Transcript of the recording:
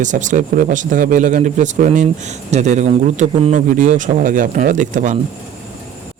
Subscribe করে পাশে থাকা বেল আইকনটি প্রেস করে নিন, যাতে এরকম গুরুত্বপূর্ণ ভিডিও সবার আগে আপনারা দেখতে পান।